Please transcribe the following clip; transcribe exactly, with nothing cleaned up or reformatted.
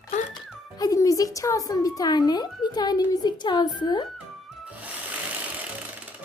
Ah, hadi müzik çalsın bir tane. Bir tane müzik çalsın.